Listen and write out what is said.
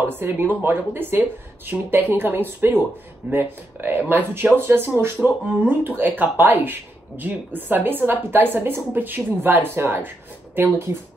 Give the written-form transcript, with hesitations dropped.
Isso seria bem normal de acontecer, time tecnicamente superior, né? Mas o Chelsea já se mostrou muito capaz de saber se adaptar e saber ser competitivo em vários cenários, tendo que